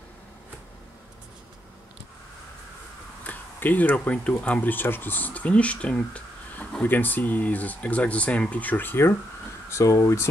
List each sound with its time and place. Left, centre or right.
3.3 s speech: left
9.7 s speech: left